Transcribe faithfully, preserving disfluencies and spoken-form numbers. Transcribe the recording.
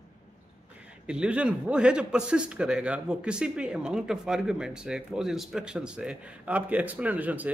Illusion वो है जो परसिस्ट करेगा, वो किसी भी amount of argument से, क्लोज इंस्पेक्शन से, आपके एक्सप्लेनेशन से।